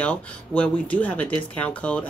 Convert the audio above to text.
Where we do have a discount code.